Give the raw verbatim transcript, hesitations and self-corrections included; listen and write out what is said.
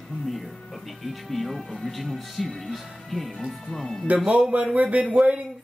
Premiere of the H B O original series, Game of Thrones. The moment we've been waiting.